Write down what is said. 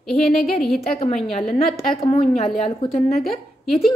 ይሄ ነገር ይጠቅመኛል እና ጠቅሞኛል ያልኩትን ነገር።